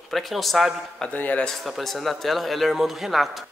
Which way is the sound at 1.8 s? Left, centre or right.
Centre.